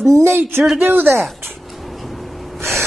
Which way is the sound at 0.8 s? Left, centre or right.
Right.